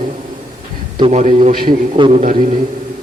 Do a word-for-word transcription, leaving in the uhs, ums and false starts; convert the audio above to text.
তোমার এই অসীম করুণা ঋণে।